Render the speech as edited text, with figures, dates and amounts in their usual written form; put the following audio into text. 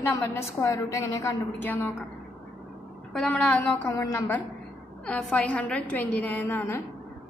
നമ്പറിന്റെ square root എങ്ങനെയാണ് കണ്ടുപിടിക്കാൻ നോക്കാം. അപ്പോൾ നമ്മൾ ആദ്യം നോക്കാൻ പോകുന്ന നമ്പർ 529 ആണ്.